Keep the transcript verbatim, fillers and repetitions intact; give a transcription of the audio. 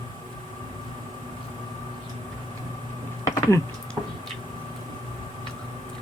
Mm.